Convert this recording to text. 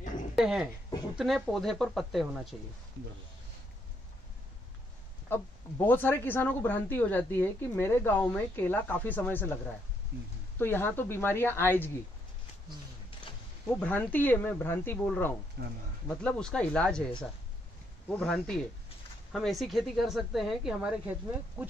हैं उतने पौधे पर पत्ते होना चाहिए। अब बहुत सारे किसानों को भ्रांति हो जाती है कि मेरे गांव में केला काफी समय से लग रहा है तो यहाँ तो बीमारियां आएगी। वो भ्रांति है, मैं भ्रांति बोल रहा हूँ, मतलब उसका इलाज है ऐसा, वो भ्रांति है। हम ऐसी खेती कर सकते हैं कि हमारे खेत में कुछ।